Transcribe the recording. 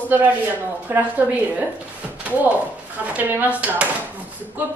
ストラリアのクラフトビールを買ってみました。すっごい。